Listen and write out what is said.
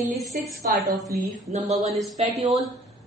Mainly six part of leaf. Number 1 is petiole.